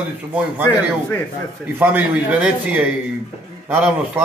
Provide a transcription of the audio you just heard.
Moju familiju i familiju iz Venecije i naravno.